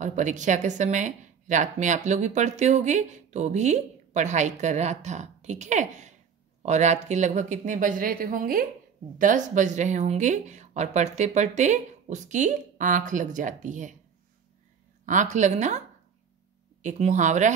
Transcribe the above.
और परीक्षा के समय रात में आप लोग भी पढ़ते होगे, तो भी पढ़ाई कर रहा था, ठीक है। और रात के लगभग कितने बज रहे थे होंगे? 10 बज रहे होंगे। और पढ़ते पढ़ते उसकी आंख लग जाती है। आंख लगना एक मुहावरा।